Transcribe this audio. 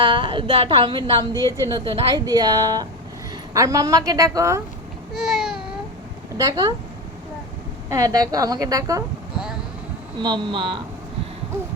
দা ঠাম্মির নাম দিয়েছে নতুন, আই দিয়া। আর মাম্মাকে ডাকো, ডাকো, হ্যাঁ ডাকো, আমাকে ডাকো মাম্মা।